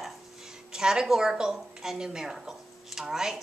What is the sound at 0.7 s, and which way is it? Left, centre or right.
A woman's voice, centre.